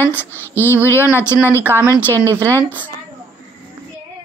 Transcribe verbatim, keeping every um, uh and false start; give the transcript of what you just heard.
Friends, ఈ video నచ్చిందని comment చేయండి ఫ్రెండ్స్.